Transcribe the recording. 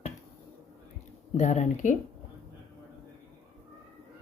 దారానికి.